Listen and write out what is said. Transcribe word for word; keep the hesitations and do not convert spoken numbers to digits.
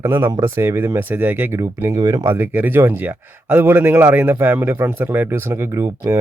Number save ചെയ്ത് message അയക്കുക, group link വരും, അതിൽ കയറി ജോയിൻ ചെയ്യുക. അതുപോലെ നിങ്ങൾ അറിയുന്ന ഫാമിലി, ഫ്രണ്ട്സ്, റിലേറ്റീവ്സിനൊക്കെ ഗ്രൂപ്പ്.